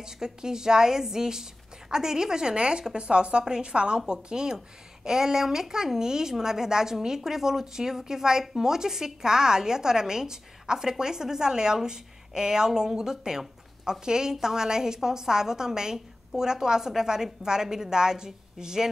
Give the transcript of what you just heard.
Que já existe. A deriva genética, pessoal, só para a gente falar um pouquinho, ela é um mecanismo, na verdade, microevolutivo que vai modificar aleatoriamente a frequência dos alelos ao longo do tempo, ok? Então, ela é responsável também por atuar sobre a variabilidade genética.